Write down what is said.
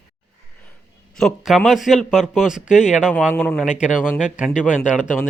so commercial பர்பஸ்க்கு இடம் வாங்கணும்னு நினைக்கிறவங்க கண்டிப்பாக இந்த இடத்த வந்து